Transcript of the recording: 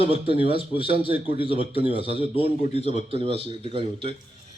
भक्तनिवास, पुरुषांचं 1 कोटीचं भक्तनिवास, असे 2 कोटीचं भक्तनिवास या ठिकाणी होतंय.